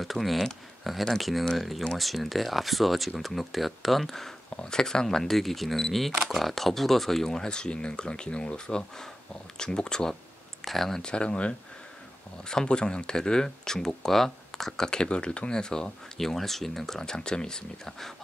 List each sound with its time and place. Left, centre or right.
0.0 s speech: centre
4.6 s speech: centre
10.6 s speech: centre
11.0 s speech: left; by 14.9 s centre
14.9 s speech: left
16.2 s speech: centre